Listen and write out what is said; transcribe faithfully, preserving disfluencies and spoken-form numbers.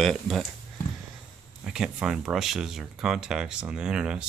But I can't find brushes or contacts on the internet.